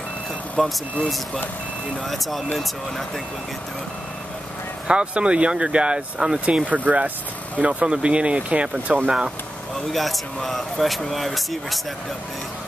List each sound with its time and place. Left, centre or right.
0.6 s speech: centre
4.8 s speech: centre
9.9 s speech: centre